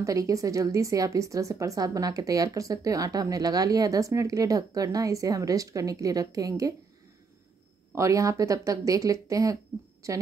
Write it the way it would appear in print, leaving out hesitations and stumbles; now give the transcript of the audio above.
तरीके से जल्दी से आप इस तरह से प्रसाद बना के तैयार कर सकते हो। आटा हमने लगा लिया है, 10 मिनट के लिए ढक कर ना इसे हम रेस्ट करने के लिए रखेंगे। और यहाँ पे तब तक देख लेते हैं चने।